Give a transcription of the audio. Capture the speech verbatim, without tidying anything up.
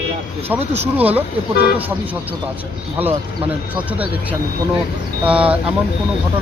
সবে তো শুরু হলো, এ পর্যন্ত সবই স্বচ্ছতা আছে, ভালো আছে, মানে স্বচ্ছতাই দেখছি আমি। কোনো আহ, এমন কোনো ঘটনা।